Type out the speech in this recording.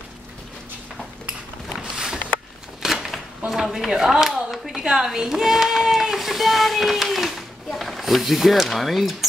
One long video. Oh, look what you got me. Yay, for Daddy! Yeah. What'd you get, honey?